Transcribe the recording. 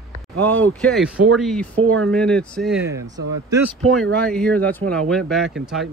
Okay, 44 minutes in. So at this point right here, that's when I went back and tightened